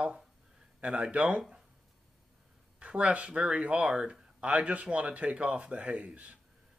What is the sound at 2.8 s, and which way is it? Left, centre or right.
Speech, right.